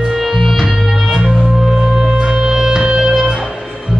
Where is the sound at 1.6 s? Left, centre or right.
Centre.